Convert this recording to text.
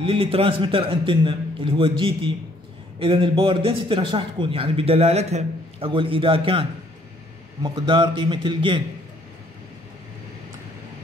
لل transmitter antenna اللي هو GT، إذا ال power density راح تكون، يعني بدلالتها أقول إذا كان مقدار قيمة ال gain.